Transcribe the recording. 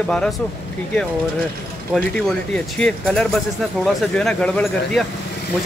1200, ठीक है। और क्वालिटी वॉलिटी अच्छी है। कलर बस इसने थोड़ा सा जो है ना गड़बड़ कर दिया मुझे।